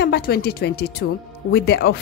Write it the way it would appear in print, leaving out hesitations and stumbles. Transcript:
December 2022, with the